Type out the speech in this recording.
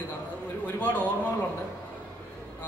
ഒരുപാട് ഓർമ്മകളുണ്ട്.